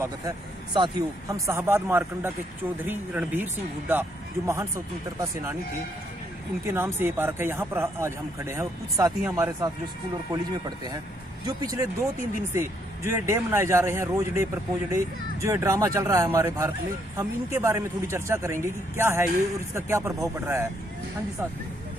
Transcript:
स्वागत है। साथियों, हम शाहबाद मारकंडा के चौधरी रणबीर सिंह हुड्डा, जो महान स्वतंत्रता सेनानी थे, उनके नाम से ये पार्क है। यहाँ पर आज हम खड़े हैं और कुछ साथी हमारे साथ जो स्कूल और कॉलेज में पढ़ते हैं, जो पिछले 2-3 दिन से जो ये डे मनाए जा रहे हैं, rose day, propose day, जो ये ड्रामा चल रहा है हमारे भारत में, हम इनके बारे में थोड़ी चर्चा करेंगे कि क्या है ये और इसका क्या प्रभाव पड़ रहा है। हाँ जी साथियों।